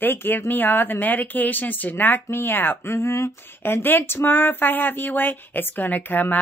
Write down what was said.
They give me all the medications to knock me out. And then tomorrow, if I have UA, it's going to come